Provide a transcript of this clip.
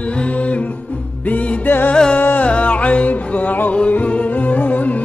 بيداعب عيون.